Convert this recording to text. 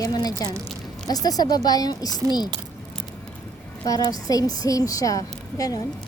Mo na dyan. Basta sa baba yung isni. Para same-same siya. Ganon.